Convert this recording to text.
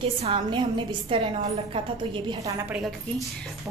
के सामने हमने बिस्तर एंड ऑल रखा था, तो ये भी हटाना पड़ेगा क्योंकि।